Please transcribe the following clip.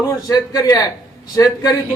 म्हणून शेतकरी आहे. शेतकरी.